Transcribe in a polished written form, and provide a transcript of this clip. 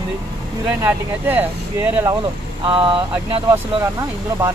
Heroine acting అయితే వేరే level. ఆ అజ్ఞాతవాసులో కన్నా ఇందులో బాగా.